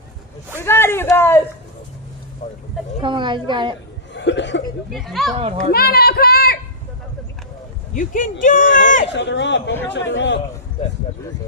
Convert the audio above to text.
We got it, you guys. Come on, guys, you got it. Come on, Elkhart! You can do it! Help each other up. Help each other up.